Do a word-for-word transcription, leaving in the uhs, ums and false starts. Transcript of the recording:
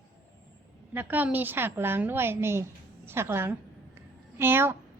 แล้วก็มีฉากหลังด้วยนี่ ฉากหลัง แอล